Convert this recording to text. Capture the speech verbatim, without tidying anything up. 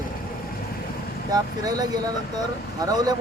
त्या फिरायला गेल्यानंतर हरवल्या.